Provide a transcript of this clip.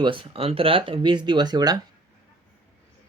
दिवस, अंतरात 20 दिवस एवढा.